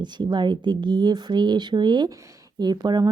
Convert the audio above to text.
বাড়িতে গিয়ে ফ্রেশ হয়ে এরপর আমার।